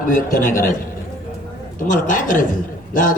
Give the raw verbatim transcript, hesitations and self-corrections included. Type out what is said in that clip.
व्यक्त नाही करायचा. तुम्हाला काय करायचं? दहा.